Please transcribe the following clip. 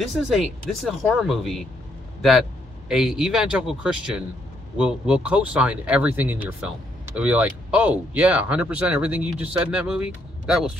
This is a horror movie that a evangelical Christian will co-sign everything in your film. They'll be like, oh yeah, 100% everything you just said in that movie, that was